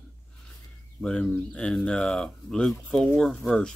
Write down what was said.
But in Luke 4, verse